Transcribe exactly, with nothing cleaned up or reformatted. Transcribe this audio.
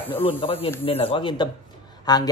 Nữa luôn các bác yên, nên là các bác yên tâm. Hàng.